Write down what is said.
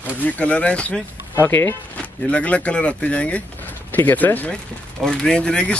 और ये कलर है इसमें। ओके। ये अलग अलग कलर आते जाएंगे। ठीक है सर। और रेंज रहेगी।